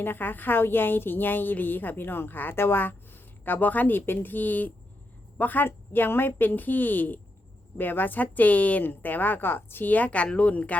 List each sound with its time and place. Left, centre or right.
0.0 s a woman's voice: left